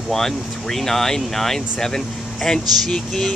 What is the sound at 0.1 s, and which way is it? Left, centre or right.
Speech, centre.